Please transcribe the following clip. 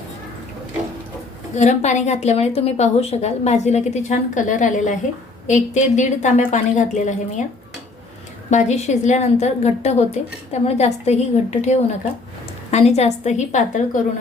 गरम पाणी घातल्यामुळे तुम्ही पाहू शकाल भाजीला किती छान कलर आलेला आहे. 1 ते 1.5 तांब्या पाणी घातलेलं आहे मी यात. भाजी शिजल्यानंतर घट्ट होते, त्यामुळे जास्तही घट्ट ठेवू नका आणि जास्तही पातळ करू नका.